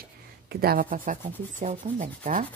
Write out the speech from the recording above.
Que dava pra passar com pincel também, tá?